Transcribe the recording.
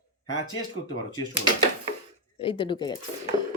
হ্যাঁ, চেস্ট করতে পারো, চেস্ট করো। এই তো ঢুকে গেছে।